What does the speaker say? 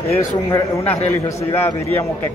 Es una religiosidad, diríamos que